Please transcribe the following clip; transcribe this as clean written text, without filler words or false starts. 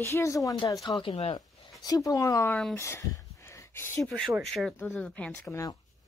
Here's the ones I was talking about. Super long arms, super short shirt. Those are the pants coming out.